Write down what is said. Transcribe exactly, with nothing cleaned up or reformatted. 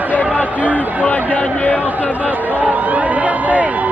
S'est battu pour la gagner, on se battra pour la garder.